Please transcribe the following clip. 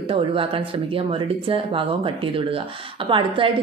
ഒഴിവാക്കാൻ ശ്രമിക്കുക. മുരടിച്ച ഭാഗവും കട്ട് ചെയ്ത് വിടുക. അപ്പോൾ അടുത്തായിട്ട്